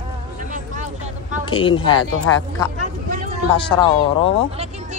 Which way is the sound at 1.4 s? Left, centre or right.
Centre.